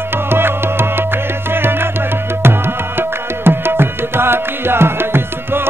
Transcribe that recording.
को पेशे नजर बिठा कर सजदा किया है जिसको।